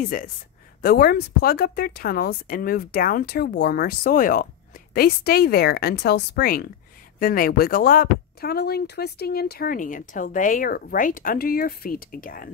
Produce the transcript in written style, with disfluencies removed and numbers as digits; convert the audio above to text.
Freezes. The worms plug up their tunnels and move down to warmer soil. They stay there until spring. Then they wiggle up, tunneling, twisting, and turning until they are right under your feet again.